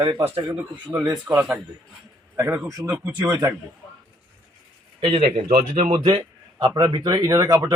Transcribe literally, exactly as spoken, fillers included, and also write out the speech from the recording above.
এই পাশটা কিন্তু খুব সুন্দর লেস করা থাকবে, এখানে খুব সুন্দর কুচি হয়ে থাকবে। এই যে দেখেন, জর্জেটের মধ্যে আপনার ভিতরে ইনারের কাপড়টা।